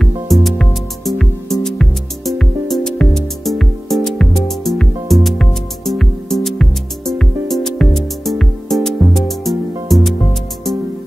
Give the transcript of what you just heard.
(no speech)